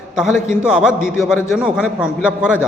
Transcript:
তাহলে কিন্তু আবার দ্বিতীয়বারের জন্য ওখানে form fill up করা যাবে।